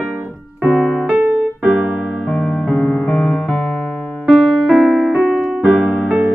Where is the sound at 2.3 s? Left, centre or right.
Centre.